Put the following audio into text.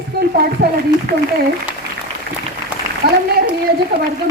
School పాఠశాల తీసుకుంటే పలమనేరు నియోజకవర్గం.